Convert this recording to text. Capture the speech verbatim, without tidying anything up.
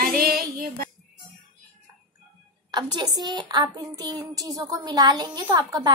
अरे ये अब जैसे आप इन तीन चीज़ों को मिला लेंगे तो आपका।